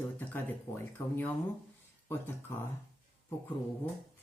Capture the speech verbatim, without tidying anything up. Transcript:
Отака деколька в ньому, отака по кругу.